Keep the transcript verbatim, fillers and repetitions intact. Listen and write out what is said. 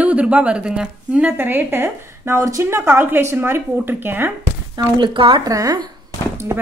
எழுபது ரூபாய் வருதுங்க இன்னத்த ரேட்டு. நான் ஒரு சின்ன கால்குலேஷன் மாதிரி போட்டிருக்கேன், நான் உங்களுக்கு காட்டுறேன்.